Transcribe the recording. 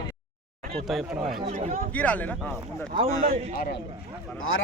కొత్త చెప్తున్నావా? గీరాలేనా?